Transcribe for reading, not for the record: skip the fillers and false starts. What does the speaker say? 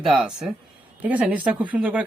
দেওয়া আছে, ঠিক আছে। নিচটা খুব সুন্দর করে।